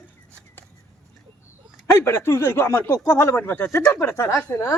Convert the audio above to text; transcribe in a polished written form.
এই বেটা, তুই আমার কপালে বাড়ি বাঁচা যা বেটা, স্যার। লাগছে না।